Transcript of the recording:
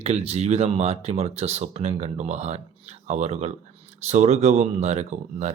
ഒരിക്കൽ ജീവിതം മാറ്റിമറിച്ച സ്വപ്നം കണ്ടു മഹാൻ അവറുകൾ. സ്വർഗവും നരകവും.